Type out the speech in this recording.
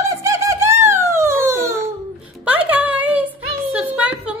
Let's go, go, go! Bye, guys. Bye. Subscribe for